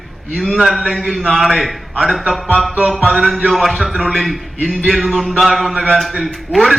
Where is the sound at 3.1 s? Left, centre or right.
Centre.